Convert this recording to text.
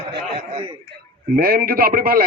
મેં એમ કીધું, આપણી પાસે.